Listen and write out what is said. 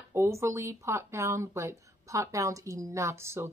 Overly potbound, but potbound enough so